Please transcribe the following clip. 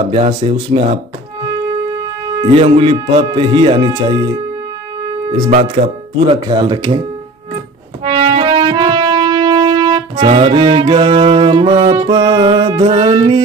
अभ्यास है उसमें आप ये उंगली प पे ही आनी चाहिए, इस बात का पूरा ख्याल रखें। सा रे ग म प ध नि।